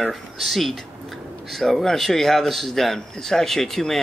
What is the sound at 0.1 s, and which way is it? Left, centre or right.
Speech, centre.